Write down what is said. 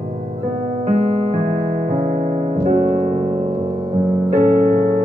(no speech)